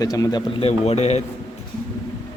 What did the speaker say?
त्याच्यामध्ये आपल्याला वडे आहेत.